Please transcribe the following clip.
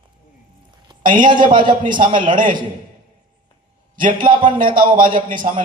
અહીંયા જે ભાજપની સામે લડે છે, જેટલા પણ નેતાઓ ભાજપની સામે